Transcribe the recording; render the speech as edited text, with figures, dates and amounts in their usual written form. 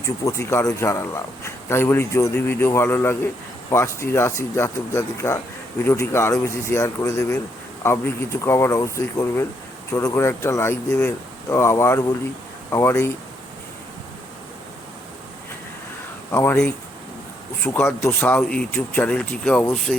কিছু প্রতিকারও জানালাম। তাই বলি, যদি ভিডিও ভালো লাগে, পাঁচটি রাশির জাতক জাতিকা ভিডিওটিকে আরও বেশি শেয়ার করে দেবেন। আপনি কিছু কমেন্ট অবশ্যই করবেন, ছোটো করে একটা লাইক দেবেন। তো আবার বলি, আমার এই সুকান্ত সাউ ইউটিউব চ্যানেলটিকে অবশ্যই।